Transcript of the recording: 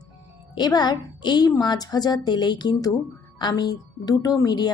এবার এই মাছ ভাজার তেলেই কিন্তু আমি দুটো মিডিয়াম।